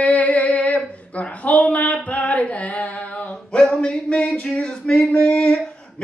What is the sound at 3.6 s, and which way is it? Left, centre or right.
Speech, centre.